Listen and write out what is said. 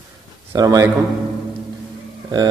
السلام عليكم.